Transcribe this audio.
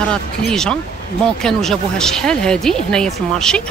الثليجه bon كانوا جابوها شحال هادي هنايا في ال marché.